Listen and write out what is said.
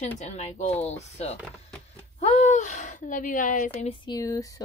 And my goals. So, oh, love you guys. I miss you so.